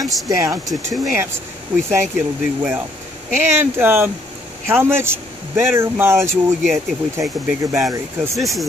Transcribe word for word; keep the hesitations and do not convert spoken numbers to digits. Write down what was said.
Amps down to two amps, we think it'll do well. And um, how much better mileage will we get if we take a bigger battery? Because this is